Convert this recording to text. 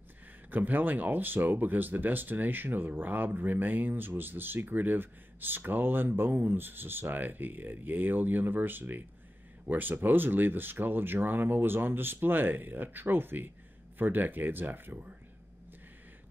Compelling also because the destination of the robbed remains was the secretive Skull and Bones Society at Yale University, where supposedly the skull of Geronimo was on display, a trophy, for decades afterward.